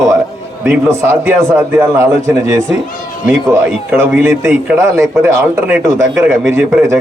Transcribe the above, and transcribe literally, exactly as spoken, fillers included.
దీంట్లో సాధ్యాసాధ్యాలను ఆలోచన చేసి మీకు ఇక్కడ వీలైతే ఇక్కడ, లేకపోతే ఆల్టర్నేటివ్ దగ్గరగా మీరు చెప్పారే.